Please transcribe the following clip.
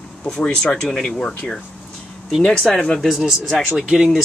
before you start doing any work here. The next item of business is actually getting this